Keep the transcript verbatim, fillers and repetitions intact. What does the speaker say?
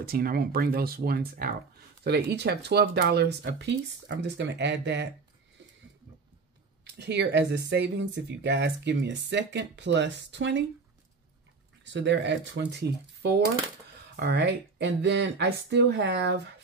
I won't bring those ones out. So they each have twelve dollars a piece. I'm just gonna add that here as a savings if you guys give me a second, plus twenty. So they're at twenty-four. All right. And then I still have